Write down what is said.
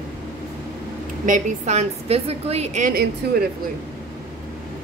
Maybe signs physically and intuitively.